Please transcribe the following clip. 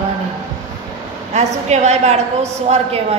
આ શું કહેવાય બાળકો? સ્વર કહેવાય.